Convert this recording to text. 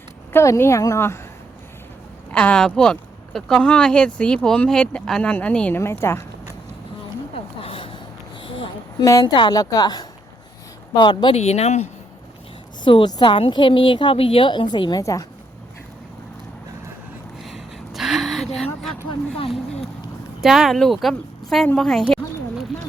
ก็เอิ้นอีหยังเนาะพวกแอลกอฮอล์เฮ็ดสีผมเฮ็ดอันนั้นอันนี้นะแม่จ้ะ อ๋อมันแตกต่าง ไม่ไหว แม่นจ้ะแล้วก็ ปอดบ่ดีนำ สูดสารเคมีเข้าไปเยอะจังซี่แม่จ้ะ แสดงว่าพักผ่อนที่บ้านนี่คือ จ้าลูกกับแฟนบ่ให้เฮ็ด เขาเหลือรถมาก